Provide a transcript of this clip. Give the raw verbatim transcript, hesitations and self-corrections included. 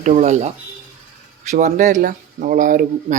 അല്ല. പക്ഷെ പറഞ്ഞിട്ട് കാര്യമില്ല, നമ്മൾ ആ ഒരു.